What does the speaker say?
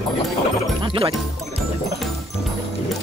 이런 데 와야 돼.